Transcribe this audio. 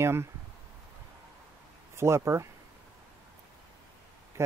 Flipper.